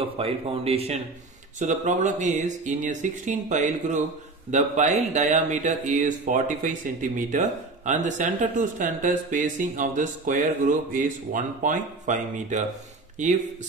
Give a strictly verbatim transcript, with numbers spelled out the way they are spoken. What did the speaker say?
Pile foundation. So the problem is, in a sixteen pile group, the pile diameter is forty-five centimeter and the center to center spacing of the square group is one point five meter. If